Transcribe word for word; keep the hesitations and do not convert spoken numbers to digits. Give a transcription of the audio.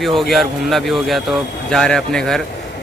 भी हो गया और घूमना भी हो गया, तो जा रहे हैं अपने घर।